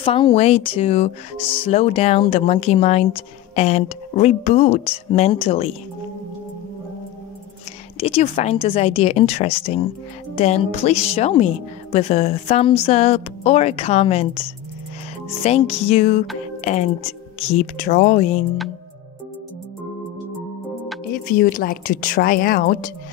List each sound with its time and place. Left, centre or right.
0.0 s speech: centre
8.0 s speech: centre
21.4 s speech: left